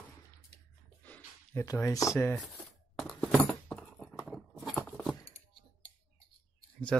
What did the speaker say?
এইটো হৈছে।